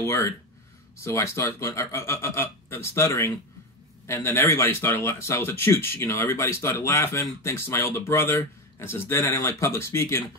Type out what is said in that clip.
Word. So I started going, stuttering, and then everybody started laughing. So I was a chooch, you know, everybody started laughing, thanks to my older brother. And since then, I didn't like public speaking.